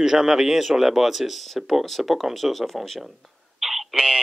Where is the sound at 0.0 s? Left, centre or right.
Centre.